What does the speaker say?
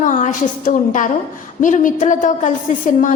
ఆశిస్తూ ఉంటారు. మీరు మిత్రులతో కలిసి సినిమా.